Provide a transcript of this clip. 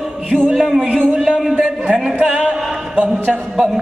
यूलम यूलम दे धनका बमचख बम।